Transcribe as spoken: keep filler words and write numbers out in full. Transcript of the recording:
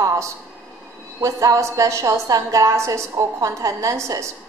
With our special sunglasses or contact lenses.